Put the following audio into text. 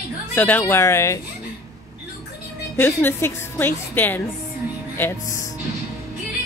So don't worry. Who's in the sixth place then? It's...